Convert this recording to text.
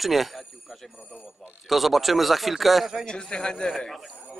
Czy nie? Ja ci ukażę rodowod w aucie. To zobaczymy za chwilkę. Czysty handerek.